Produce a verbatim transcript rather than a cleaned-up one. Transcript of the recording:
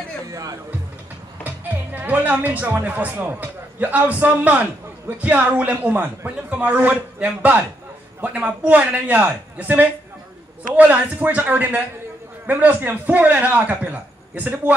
Hold on, mention one the first now. You have some man we can't rule them woman. When them come a road, them bad. But them a boy in them yard. You see me? So hold on, you see four each in there. Remember those game four line of acapella. You see the boy.